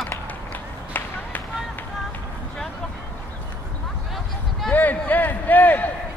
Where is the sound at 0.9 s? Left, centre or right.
Left.